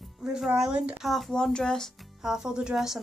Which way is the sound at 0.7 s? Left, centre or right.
Right.